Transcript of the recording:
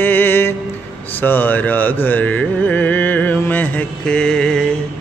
सारा घर महके।